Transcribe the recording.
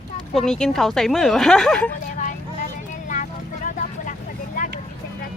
พวกนี้กินเขาวใส่มือวะ Voleva entrare nel lago, però dopo l'acqua del lago gli sembra.